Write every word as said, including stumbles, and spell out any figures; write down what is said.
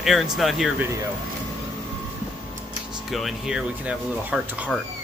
Aaron's not here video. Just go in here, we can have a little heart-to-heart.